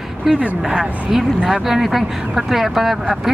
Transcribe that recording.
He didn't have anything but a